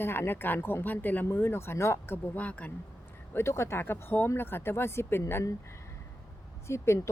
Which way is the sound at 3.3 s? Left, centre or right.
Left.